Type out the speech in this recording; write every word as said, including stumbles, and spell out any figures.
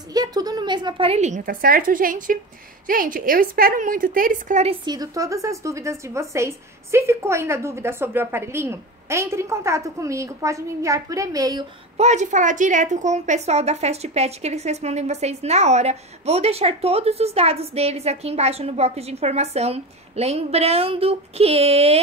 E é tudo no mesmo aparelhinho, tá certo, gente? Gente, eu espero muito ter esclarecido todas as dúvidas de vocês. Se ficou ainda dúvida sobre o aparelhinho, entre em contato comigo, pode me enviar por e-mail, pode falar direto com o pessoal da Fast Pet, que eles respondem vocês na hora. Vou deixar todos os dados deles aqui embaixo no box de informação. Lembrando que